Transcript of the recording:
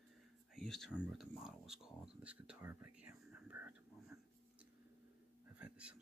I used to remember what the model was called on this guitar, but I can't remember at the moment. I've had this.